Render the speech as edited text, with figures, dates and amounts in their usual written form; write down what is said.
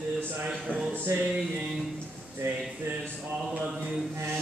Disciples, saying, Take this, all of you, and